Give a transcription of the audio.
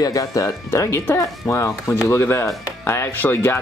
I got that. Did I get that? Wow, would you look at that? I actually got